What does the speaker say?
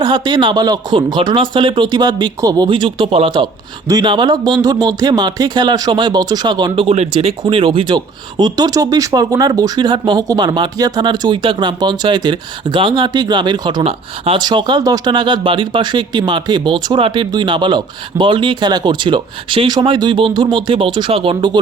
হাতে নাবালক খুন, ঘটনাস্থলে প্রতিবাদ বিক্ষোভ, অভিযুক্ত পলাতক। দুই নাবালক বন্ধুর মধ্যে মাঠে খেলার সময় বচসা গণ্ডগোলের জেরে খুনের অভিযোগ। উত্তর 24 পরগনার বসিরহাট মহকুমার মাটিয়া থানার চৈতা গ্রাম পঞ্চায়েতের গাংআটি গ্রামের ঘটনা। আজ সকাল 10টা নাগাদ বাড়ির পাশে একটি মাঠে বছর 8-এর দুই নাবালক বল নিয়ে খেলা করছিল। সেই সময় দুই বন্ধুর মধ্যে বচসা গণ্ডগোল।